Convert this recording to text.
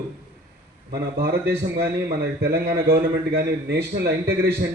మన భారతదేశం కానీ మన తెలంగాణ గవర్నమెంట్ కానీ నేషనల్ ఇంటగ్రేషన్.